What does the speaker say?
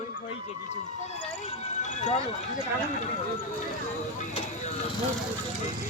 হয়েছে কিছু। চলো।